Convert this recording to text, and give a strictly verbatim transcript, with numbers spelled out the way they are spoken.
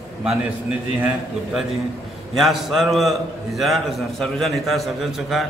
माननीय सुनील जी हैं, गुप्ता जी हैं। यहाँ सर्व हिजा सर्वजन हिता सर्वजन सुखा।